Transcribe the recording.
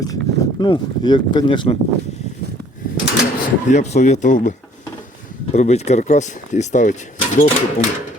Ну, я, конечно, я б советував би робити каркас і ставити з доступом.